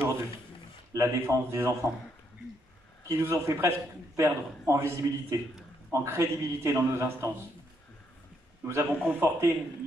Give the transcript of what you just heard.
Aujourd'hui, la défense des enfants, qui nous ont fait presque perdre en visibilité, en crédibilité dans nos instances. Nous avons conforté